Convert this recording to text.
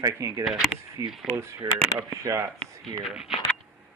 If I can't get a few closer up shots here.